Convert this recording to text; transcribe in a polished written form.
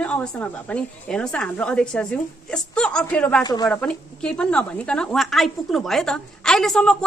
अवस्थामा भए पनि हेर्नुहोस् त, हाम्रो अध्यक्षज्यू त्यस्तो अप्ठ्यारो बाटोबाट पनि केही पनि नभनिकन उहाँ आइपुग्नु भयो त। अहिलेसम्म।